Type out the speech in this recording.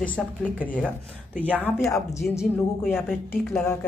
जैसे आप क्लिक करिएगा तो यहाँ पे आप जिन जिन लोगों को यहाँ पे टिक लगा कर।